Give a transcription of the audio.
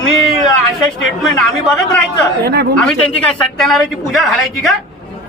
मी अशा स्टेटमेंट आम्ही बघत राहायचं? आम्ही त्यांची काय सत्यनारायणाची पूजा घालायची का?